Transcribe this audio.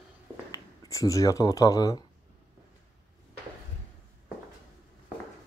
Üçüncü yataq otağı.